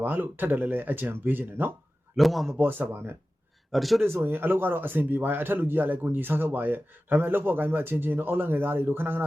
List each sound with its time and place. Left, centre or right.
0.0 s speech: right
2.1 s a man's voice: centre
2.6 s a man's voice: right
3.7 s a man's voice: centre
4.0 s a man's voice: right